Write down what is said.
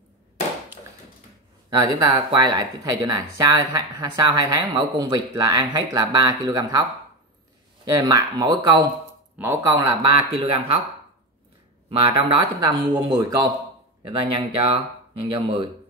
Rồi chúng ta quay lại tiếp theo chỗ này. Sau 2 tháng mỗi con vịt là ăn hết là 3 kg thóc. Mà mỗi con là 3 kg thóc. Mà trong đó chúng ta mua 10 con, chúng ta nhân cho 10.